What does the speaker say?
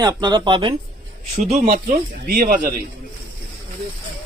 আপনারা পাবেন শুধুমাত্র বিয়ে বাজারে।